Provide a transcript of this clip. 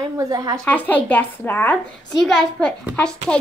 Was it hashtag best slime? So you guys put hashtag.